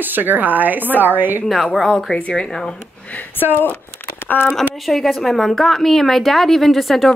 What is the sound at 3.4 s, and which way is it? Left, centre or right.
Speech, left.